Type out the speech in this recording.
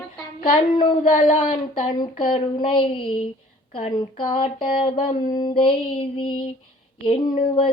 கண்ணுதலான் தன் கருணை கண் காட்ட வந்தெய்தி எண்ணுவது.